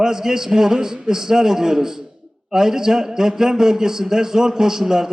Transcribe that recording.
Vazgeçmiyoruz, ısrar ediyoruz. Ayrıca deprem bölgesinde zor koşullarda